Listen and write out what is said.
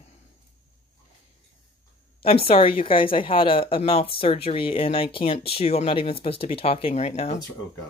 I'm sorry, you guys. I had a mouth surgery and I can't chew. I'm not even supposed to be talking right now. That's, oh, God.